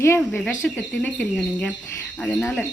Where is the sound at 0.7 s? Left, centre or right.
Left.